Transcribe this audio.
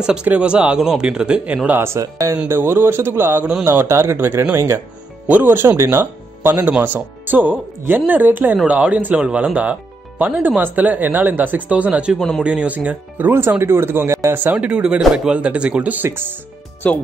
சப்ஸ்கிரைபர்ஸாக ஆகணும் அப்படின்றது என்னோட ஆசை. அண்ட் ஒரு வருஷத்துக்குள்ள ஆகணும்னு நான் ஒரு டார்கெட் வைக்கிறேன்னு வைங்க. ஒரு வருஷம் அப்படின்னா 12 மாசம். ஸோ என்ன ரேட்ல என்னோட ஆடியன்ஸ் லெவல் வளர்ந்தா 12 மாசத்துல என்னால் இந்த 6000 அச்சீவ் பண்ண முடியும்னு யோசிங்க. ரூல் 72 எடுத்துக்கோங்க. 72 divided by 12 that is equal to 6. So.